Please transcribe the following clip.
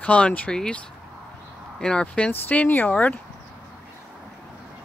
Pecan trees in our fenced-in yard.